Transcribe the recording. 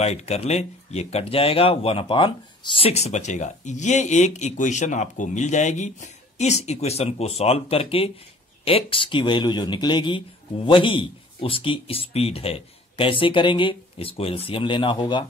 Divide कर लें, ये कट जाएगा, 1/6 बचेगा। ये एक इक्वेशन आपको मिल जाएगी। इस इक्वेशन को सॉल्व करके x की वैल्यू जो निकलेगी वही उसकी स्पीड है। कैसे करेंगे, इसको एलसीएम लेना होगा।